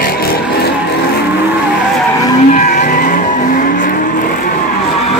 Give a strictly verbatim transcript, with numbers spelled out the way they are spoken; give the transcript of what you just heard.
(no speech)